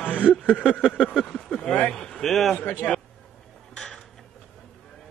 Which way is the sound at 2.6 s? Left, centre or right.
Left.